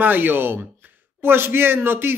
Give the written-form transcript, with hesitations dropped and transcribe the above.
Mayo. Pues bien, noticias.